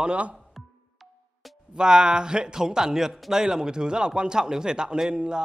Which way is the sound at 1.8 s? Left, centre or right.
Centre.